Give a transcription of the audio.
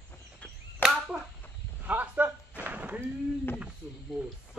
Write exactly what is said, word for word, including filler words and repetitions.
Tapa, rasta. Isso, moça.